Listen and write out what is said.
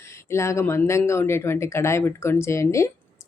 ఇలాగ మందంగా ఉండేటువంటి కడాయి పెట్టుకొని చేయండి.